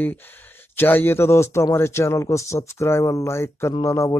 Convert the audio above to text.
चाहिए तो दोस्तों हमारे चैनल को सब्सक्राइब और लाइक करना ना भूलें।